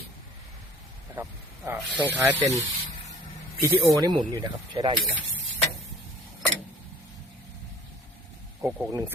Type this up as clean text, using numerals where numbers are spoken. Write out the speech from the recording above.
นะครับช่วงท้ายเป็น PTO นี่หมุนอยู่นะครับ ใช้ได้อยู่นะ661